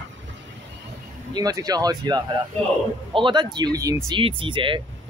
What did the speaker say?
應該即將開始啦，係啦。我覺得謠言止於智者。